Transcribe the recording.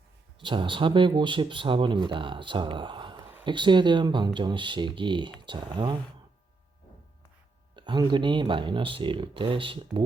자, 454번입니다. 자, x에 대한 방정식이, 자, 한근이 마이너스 1 때.